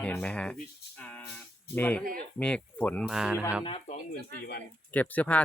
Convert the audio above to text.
เห็นไหมฮะ เมฆฝนมานะครับ 24,000 วัน เก็บเสื้อผ้า